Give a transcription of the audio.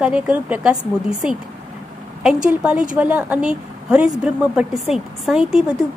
કાર્યકરો પ્રકાશ મોદી સહિત એન્જલ પાલેજવાલા અને હરેશ બ્રહ્મભટ્ટ સહિત 60થી વધુ.